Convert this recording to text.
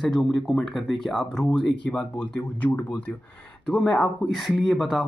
है जो मुझे कमेंट करते हैं कि आप रोज़ एक ही बात बोलते हो, झूठ बोलते हो। देखो, मैं आपको इसलिए बता।